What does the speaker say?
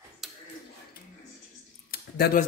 Dat was.